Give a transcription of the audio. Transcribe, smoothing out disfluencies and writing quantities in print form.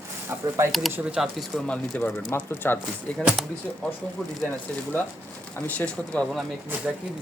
আপনার পাইকারি হিসেবে 4 পিস করে মাল নিতে পারবেন, মাত্র 4 পিস। এখানে হুডিসের অসংখ্য ডিজাইন আছে যেগুলো আমি শেষ করতে পারবো না, আমি এখানে দেখিয়ে।